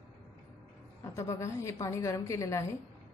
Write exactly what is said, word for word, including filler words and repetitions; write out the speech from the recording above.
आता बघा, हे पाणी गरम केलेलं आहे.